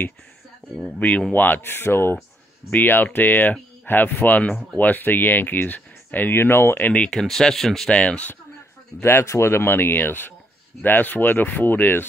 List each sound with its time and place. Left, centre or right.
0.9 s speech: left
1.3 s speech: left
2.7 s speech: left
7.1 s speech: centre
7.9 s speech: left
9.0 s speech: left